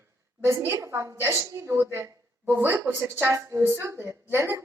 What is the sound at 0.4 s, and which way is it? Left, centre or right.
Speech, right.